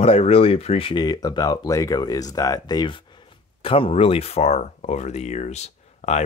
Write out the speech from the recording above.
What I really appreciate about LEGO is that they've come really far over the years. I